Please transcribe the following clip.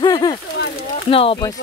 No, pues.